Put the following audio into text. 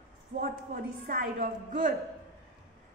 Fought for the side of good.